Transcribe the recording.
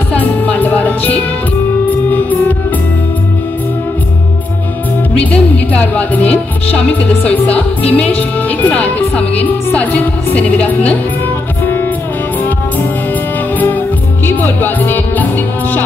සන් Mallawarachchi, rhythm guitar වාදනයෙන් ශමික ද සොයිසා, ඉමේෂ් ඒකනායක සමගින් Sajith Seneviratne, keyboard වාදනයෙන් Lasith.